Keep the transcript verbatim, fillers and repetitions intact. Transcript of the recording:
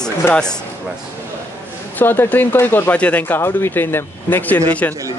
Brass. Brass. So आतां train खंय करपाचें तांकां? How do we train them, next generation?